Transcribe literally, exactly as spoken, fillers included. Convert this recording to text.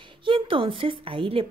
Y entonces ahí le